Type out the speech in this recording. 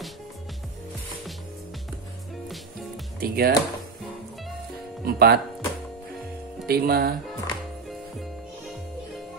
3, 4, 5.